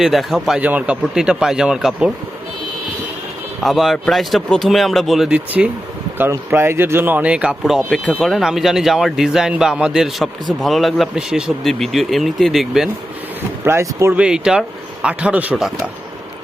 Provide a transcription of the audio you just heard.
দেখাও পায়জামার কাপড়টা, এটা পায়জামার কাপড়। আবার প্রাইসটা প্রথমে আমরা বলে দিচ্ছি, কারণ প্রাইজের জন্য অনেক আপুরা অপেক্ষা করেন। আমি জানি যে আমার ডিজাইন বা আমাদের সব কিছু ভালো লাগলে আপনি শেষ অবধি ভিডিও এমনিতেই দেখবেন। প্রাইস পড়বে এইটার 1800 টাকা।